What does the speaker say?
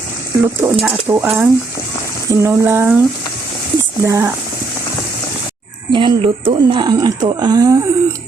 Luto na ato ang tinulang isda. Yan, luto na ang ato ang.